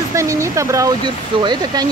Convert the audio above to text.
Знаменит Абрау-Дюрсо. Это, конечно,